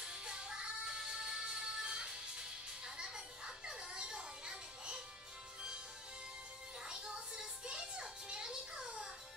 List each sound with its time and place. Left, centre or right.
0.0 s music: centre
6.9 s music: centre